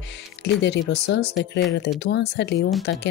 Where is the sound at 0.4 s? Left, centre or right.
Left.